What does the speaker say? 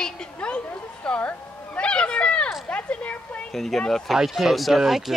No, there's a star. That's an airplane. Can you get another I can't get a